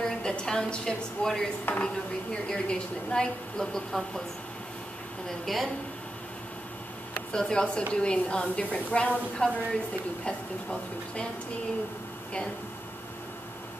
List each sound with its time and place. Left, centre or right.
0.0 s a woman's voice: centre
1.7 s speech: left
2.4 s speech: centre
5.4 s speech: centre
7.3 s a woman's voice: centre